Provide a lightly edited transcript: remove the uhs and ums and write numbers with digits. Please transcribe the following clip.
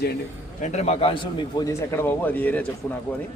చేయండి. వెంటనే మా కానిస్టేబుల్ మీకు ఫోన్ చేసి ఎక్కడ బాబు అది ఏరియా చెప్పు నాకు అని.